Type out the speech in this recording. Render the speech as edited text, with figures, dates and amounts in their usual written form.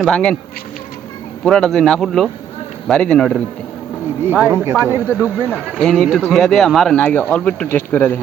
ভাঙেন পুরাটা যদি না ফুটলো বাড়ি দিন ওটার ভিতরে। পানির ভিতরে ঢুকবে না। এই নিয়ে একটু থুয়া দেয়া মারেন আগে, অল্প একটু টেস্ট করে দেখেন।